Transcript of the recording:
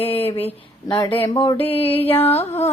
ನಡೆಮುಡಿಯ.